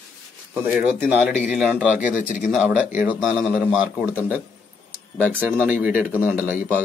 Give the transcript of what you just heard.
ഇപ്പോൾ 74 ഡിഗ്രിയിലാണ് ട്രാക്ക് ചെയ്ത് വെച്ചിരിക്കുന്നത്. അവിടെ 74 എന്നുള്ളൊരു മാർക്ക് കൊടുത്തിട്ടുണ്ട്. ബാക്ക് സൈഡിൽ നിന്നാണ് ഈ വീഡിയോ എടുക്കുന്നത് കണ്ടല്ലോ. ഈ ഭാഗത്ത്.